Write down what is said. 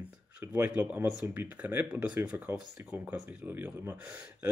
Schritt war. Ich glaube, Amazon bietet keine App und deswegen verkauft es die Chromecast nicht oder wie auch immer.